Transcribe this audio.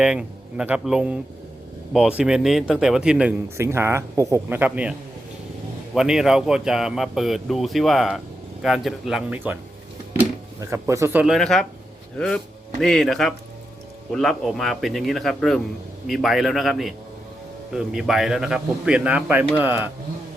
งนะครับ ลง บ่อซีเมนต์นี้ตั้งแต่วันที่ 1 สิงหา66 นะครับเนี่ย วันนี้เราก็จะมาเปิดดูซิว่าการจะลังนี้ก่อน นะครับ เปิดสดๆเลยนะครับ นี่นะครับ ผลลัพธ์ออกมาเป็นอย่างนี้นะครับ เริ่มมีใบแล้วนะครับนี่ เริ่มมีใบแล้วนะครับ ผมเปลี่ยนน้ำไปเมื่อ